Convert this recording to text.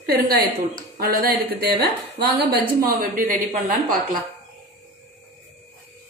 பெருங்காயத்தூள், அவ்வளோதான் இதுக்கு தேவை. வாங்க பஜ்ஜி மாவு எப்படி ரெடி பண்ணலான்னு பார்க்கலாம்.